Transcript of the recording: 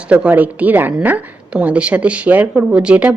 স্বাস্থ্যকর একটি রান্না তোমাদের সাথে শেয়ার করব, যেটা।